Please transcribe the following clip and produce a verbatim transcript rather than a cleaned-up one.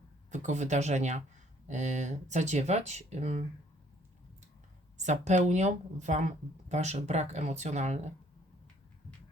Wydarzenia y, zadziewać. Zapełnią Wam Wasz brak emocjonalny.